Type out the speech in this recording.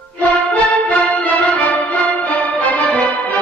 (no speech)